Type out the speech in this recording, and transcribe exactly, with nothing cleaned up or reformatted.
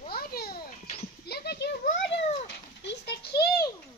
Water. Look at your water. He's the king.